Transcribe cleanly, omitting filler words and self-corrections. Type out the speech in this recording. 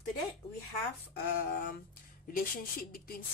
After that, we have relationship between